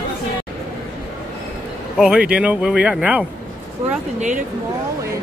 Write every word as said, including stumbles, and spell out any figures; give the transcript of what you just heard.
Oh, hey, Daniel, where we at now? We're at the Natick Mall in